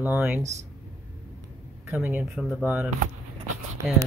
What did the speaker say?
Lines coming in from the bottom. And